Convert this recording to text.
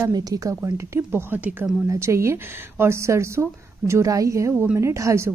मेथी का क्वांटिटी बहुत ही कम होना चाहिए। और सरसों जो राई है वो मैंने 250।